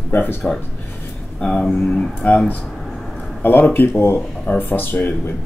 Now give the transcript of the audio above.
Graphics card. And a lot of people are frustrated with